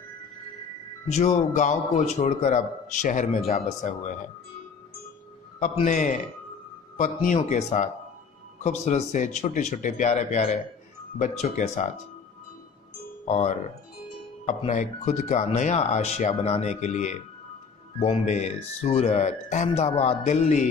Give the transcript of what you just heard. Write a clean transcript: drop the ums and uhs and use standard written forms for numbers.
जो गांव को छोड़कर अब शहर में जा बसे हुए हैं, अपने पत्नियों के साथ, खूबसूरत से छोटे छोटे प्यारे प्यारे बच्चों के साथ, और अपना एक खुद का नया आशिया बनाने के लिए बॉम्बे, सूरत, अहमदाबाद, दिल्ली।